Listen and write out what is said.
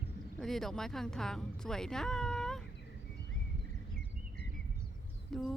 ดูดิดอกไม้ข้างทาง สวยนะ ดู